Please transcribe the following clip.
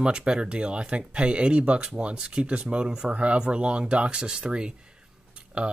Much better deal. I think pay $80 once, keep this modem for however long DOCSIS 3.